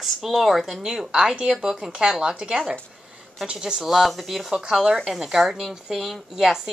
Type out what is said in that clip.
Explore the new Ideabook and catalog together. Don't you just love the beautiful color and the gardening theme? Yes,